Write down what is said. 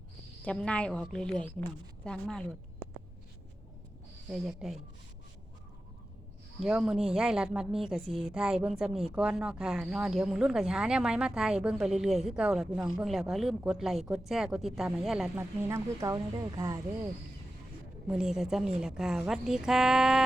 จำหน่ายออกเรื่อยๆ พี่น้อง สั่งมาโลด ใผอยากได้ เดี๋ยวมื้อนี้ยายรัตน์มัดหมี่ก็สิถ่ายเบิ่งส่ำนี้ก่อนเนาะค่ะเนาะ เดี๋ยวมื้อลุนก็สิหาแนวใหม่มาถ่ายให้เบิ่งไปเรื่อยๆ คือเก่าล่ะพี่น้อง เบิ่งแล้วก็อย่าลืมกดไลค์ กดแชร์ กดติดตามให้ยายรัตน์มัดหมี่นำคือเก่าแหน่เด้อค่ะเด้อ มื้อนี้ก็ส่ำนี้ล่ะค่ะ หวัดดีค่ะ